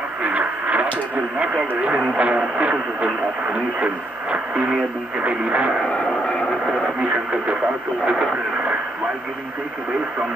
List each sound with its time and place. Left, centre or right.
0.2 s radio: right
2.5 s speech: right
5.9 s vehicle: left
7.0 s speech: right